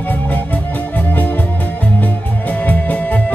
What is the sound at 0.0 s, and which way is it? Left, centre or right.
Music, left.